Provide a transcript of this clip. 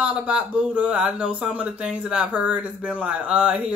About Buddha. I know some of the things that I've heard has been like, he